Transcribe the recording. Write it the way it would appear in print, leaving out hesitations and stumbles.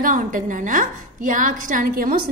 ఉంటుంది నాన్న. యా అక్షరానికి ఏమో.